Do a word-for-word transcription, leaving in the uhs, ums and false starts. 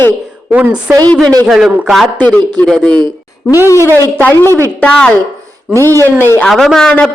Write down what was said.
உன் செய்வினைகளும் காத்திருக்கிறது. நீ இதை தள்ளிவிட்டால் நீ என்னை அவமான.